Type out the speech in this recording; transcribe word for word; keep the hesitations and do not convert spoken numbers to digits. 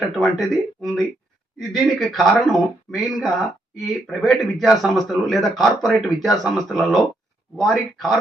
అటువంటిది ఉంది. దీనికి కారణం మెయిన్గా ఈ ప్రైవేట్ విద్యా సంస్థలు లేదా కార్పొరేట్ విద్యా సంస్థలలో వారి కార్.